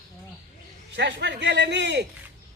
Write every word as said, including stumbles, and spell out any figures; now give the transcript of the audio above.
শেষ মাস গেলে নি।